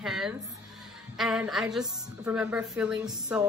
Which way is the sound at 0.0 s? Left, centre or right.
Centre.